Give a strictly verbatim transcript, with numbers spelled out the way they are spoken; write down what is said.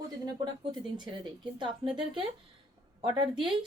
প্রতিদিনের প্রোডাক্ট প্রতিদিন ছেড়ে দিই, কিন্তু আপনাদেরকে অর্ডার দিয়েই।